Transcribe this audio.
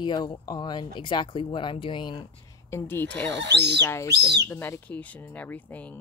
On exactly what I'm doing in detail for you guys and the medication and everything.